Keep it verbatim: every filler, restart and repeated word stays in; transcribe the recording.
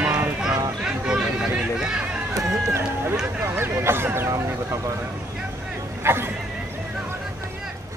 कमाल का गोलकीपर मिलेगा, गोलकीपर का नाम नहीं बता पा रहा है।